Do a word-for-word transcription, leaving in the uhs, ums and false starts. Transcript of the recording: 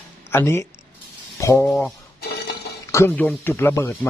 อันนี้ พอ เครื่องยนต์จุดระเบิดมา